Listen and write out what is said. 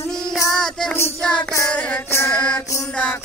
हाथ ऊंचा कर के कुंडा।